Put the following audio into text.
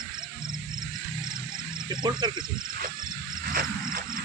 ते फोल्ड कर कसे.